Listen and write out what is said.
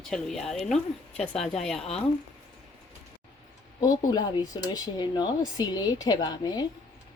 ချက်လို့ရတယ်နော်ချက်စားကြရအောင်။အိုးပူလာပြီဆိုလို့ရှိရင်တော့ဆီလေးထည့်ပါမယ်။